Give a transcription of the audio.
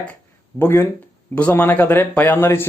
Bugün bu zamana kadar hep bayanlar için